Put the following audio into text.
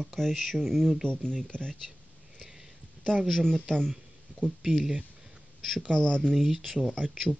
Пока еще неудобно играть. Также мы там купили шоколадное яйцо от.